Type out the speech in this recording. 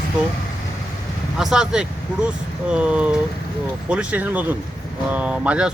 तो असाच एक कुडूस पोलीस स्टेशनमधून माझ्या.